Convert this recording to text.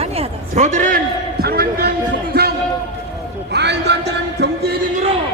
저들은 탈원전 소주성 말도 안 되는 경제 등으로.